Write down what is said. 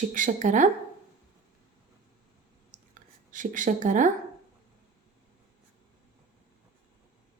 ಶಿಕ್ಷಕರ.